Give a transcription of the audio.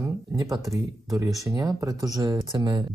Nepatrí do riešenia, pretože chceme